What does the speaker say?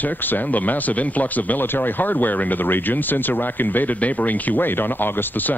And the massive influx of military hardware into the region since Iraq invaded neighboring Kuwait on August the 2nd.